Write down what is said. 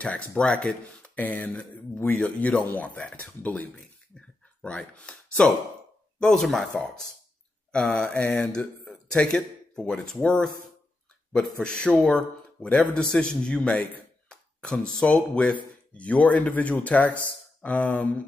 tax bracket, and you don't want that, believe me, right? So those are my thoughts, and take it for what it's worth. But for sure, whatever decision you make, consult with your individual tax